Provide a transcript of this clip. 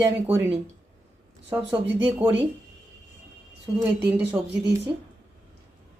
আমি করিনি, সব সবজি দিয়ে করি, শুধু এই তিনটে সবজি দিয়েছি।